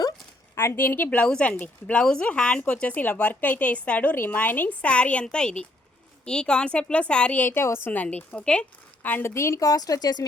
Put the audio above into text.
And దీనికి blouse అండి. Blouse హ్యాండ్కి వచ్చేసి ఇలా వర్క్ అయితే ఇస్తాడు. రిమైనింగ్ శారీ అంతా ఇది. ఈ కాన్సెప్ట్లో శారీ అయితే వస్తుందండి. ఓకే, అండ్ దీని కాస్ట్ వచ్చేసి.